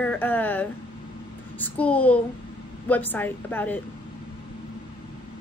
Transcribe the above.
School website about it.